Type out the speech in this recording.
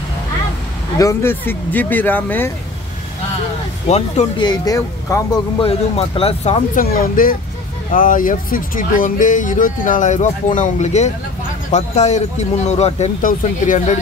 இது வந்து 6 GB RAM, 128, combo கிம்போ எதுவும் மாற்றலை. சாம்சங்கில் வந்து F62 வந்து 24,000 ரூவா போனால் உங்களுக்கு 10,300 ரூவா, 10,300.